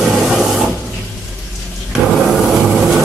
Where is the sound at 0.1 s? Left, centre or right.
Centre.